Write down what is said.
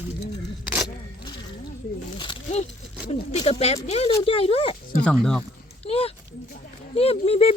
มันติดกับแป๊บเนี่ยดอกใหญ่ด้วย มีสองดอก เนี่ยมีเบ